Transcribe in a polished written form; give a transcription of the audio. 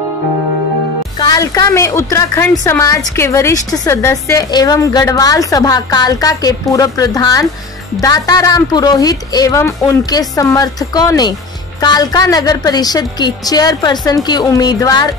कालका में उत्तराखंड समाज के वरिष्ठ सदस्य एवं गढ़वाल सभा कालका के पूर्व प्रधान दाताराम पुरोहित एवं उनके समर्थकों ने कालका नगर परिषद की चेयरपर्सन की उम्मीदवार